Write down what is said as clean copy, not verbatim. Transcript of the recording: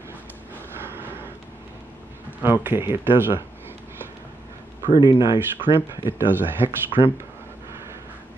Okay, it does a pretty nice crimp. It does a hex crimp.